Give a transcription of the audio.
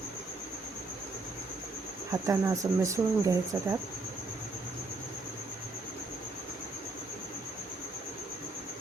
हातानं असं मिसळून घ्यायचं त्यात.